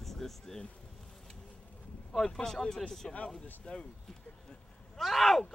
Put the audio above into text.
Disgusting. Oh, push it onto this out with the stone. Ow!